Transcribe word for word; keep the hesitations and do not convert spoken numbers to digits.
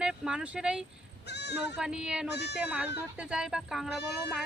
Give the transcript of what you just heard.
মানুষেরাই নৌকা নিয়ে নদীতে মাছ ধরতে যায় বা কাঁকড়া বলো।